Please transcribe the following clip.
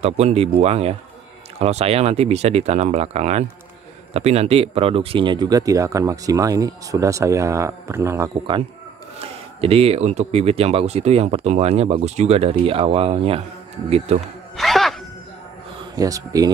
Ataupun dibuang ya. Kalau sayang nanti bisa ditanam belakangan, tapi nanti produksinya juga tidak akan maksimal. Ini sudah saya pernah lakukan. Jadi untuk bibit yang bagus itu yang pertumbuhannya bagus juga dari awalnya begitu. Ya, seperti ini.